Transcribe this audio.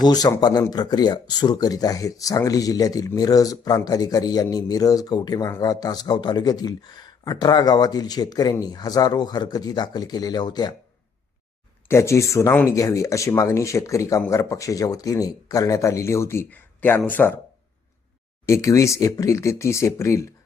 भूसंपादन प्रक्रिया सुरू करीत आहेत. सांगली जिल्ह्यातील मिरज प्रांताधिकारी यांनी मिरज, कवठेमहांकाळ, तासगाव तालुक्यातील 18 गावातील शेतकऱ्यांनी हजारो हरकती दाखल केलेल्या होत्या. त्याची सुनावणी घ्यावी अशी मागणी शेतकरी कामगार पक्षाच्या वतीने करण्यात आलेली होती. त्यानुसार 21 एप्रिल ते 30 एप्रिल.